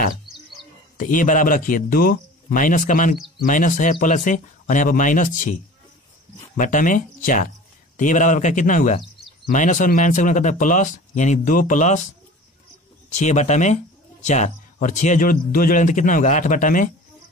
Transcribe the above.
तो ए बराबर रखिए 2 माइनस का मान माइनस है प्लस है और यहाँ पर माइनस 6 बटा में 4। तो ए बराबर का कितना हुआ, माइनस और माइनस गुणा करता है प्लस, यानी 2 प्लस 6 बटा में 4, और 6 जोड़ 2 जोड़ेंगे तो कितना होगा 8 बटा में।